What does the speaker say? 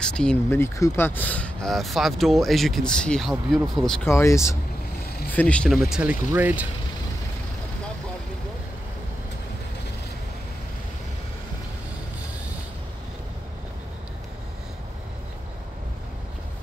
Mini Cooper, 5-door. As you can see how beautiful this car is, finished in a metallic red.